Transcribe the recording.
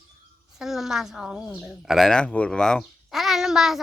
ชั้นอนุบาล2 อะไรนะพูดเบา ชั้นอนุบาล